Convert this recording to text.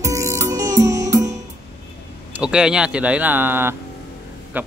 Ok nha, thì đấy là cặp.